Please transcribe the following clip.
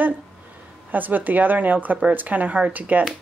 As with the other nail clipper, it's kind of hard to get